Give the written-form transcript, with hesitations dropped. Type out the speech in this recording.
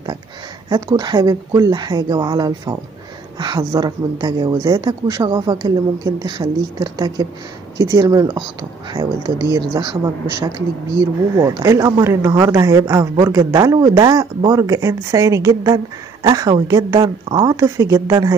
هتكون حابب كل حاجة وعلى الفور. هحذرك من تجاوزاتك وشغفك اللي ممكن تخليك ترتكب كتير من الأخطاء. حاول تدير زخمك بشكل كبير وواضح. القمر النهاردة هيبقى في برج الدلو، ده برج إنساني جدا، أخوي جدا، عاطفي جدا.